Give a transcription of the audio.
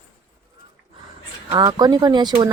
कोणी कोणी अशी.